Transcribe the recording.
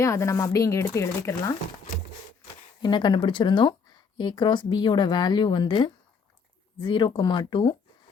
அதை நம்ம அப்படியே இங்கே எடுத்து எழுதிக்கிறலாம். என்ன கண்டுபிடிச்சிருந்தோம்? ஏ கிராஸ் பியோட வேல்யூ வந்து 0, 2.